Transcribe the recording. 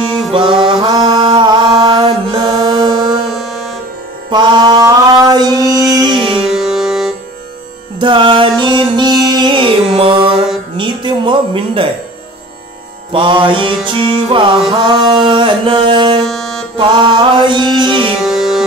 वाहन पायी धनी नी म नी ते म मिंड आहे. पायीची वाहन पायी.